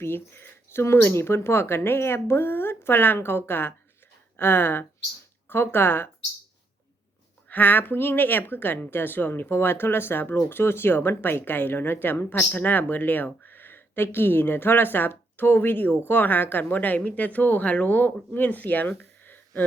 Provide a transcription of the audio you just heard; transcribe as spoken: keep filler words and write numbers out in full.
ปี ซุมื้อนี้เพิ่นพ้อกันในแอปเบิดฝรั่งเขาก็ อ่า เขาก็ หาผู้หญิงในแอปคือกันจ้ะช่วงนี้เพราะว่าโทรศัพท์โลกโซเชียลมันไปไกลแล้วเนาะจ้ะมันพัฒนาเบิดแล้ว แต่กี้น่ะโทรศัพท์โทรวิดีโอคอลหากันบ่ได้มีแต่โทรฮัลโหลยินเสียง